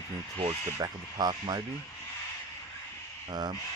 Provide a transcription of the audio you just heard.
Towards the back of the park maybe.